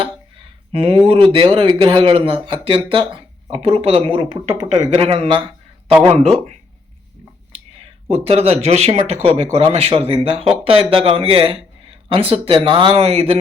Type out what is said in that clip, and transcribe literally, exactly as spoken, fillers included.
ಮೂರು ದೇವರ ವಿಗ್ರಹಗಳನ್ನು, ಅತ್ಯಂತ ಅಪರೂಪದ ಮೂರು ಪುಟ್ಟ ಪುಟ್ಟ ವಿಗ್ರಹಗಳನ್ನ ತಗೊಂಡು ಉತ್ತರದ ಜೋಶಿಮಠಕ್ಕೆ ಹೋಗಬೇಕು ರಾಮೇಶ್ವರದಿಂದ. ಹೋಗ್ತಾ ಇದ್ದಾಗ ಅವನಿಗೆ ಅನಿಸುತ್ತೆ, ನಾನು ಇದನ್ನು.